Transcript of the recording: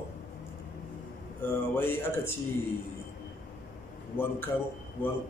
Wai aka ce wankan.